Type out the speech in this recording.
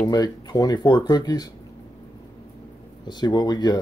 We'll make 24 cookies. Let's see what we get.